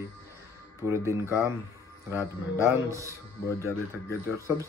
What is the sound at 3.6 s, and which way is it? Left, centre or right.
Speech, centre.